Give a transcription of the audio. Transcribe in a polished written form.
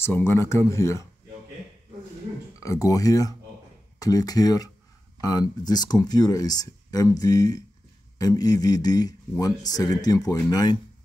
So I'm gonna come here, I go here, click here, and this computer is MEVD 117.9.